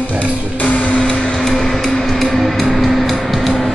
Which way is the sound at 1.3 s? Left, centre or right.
Centre.